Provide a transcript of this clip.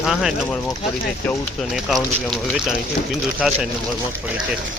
66 number મગફળી છે, 1451 રૂપિયામાં વેચાણી છે. બિંદુ 66 નંબર મગફળી છે.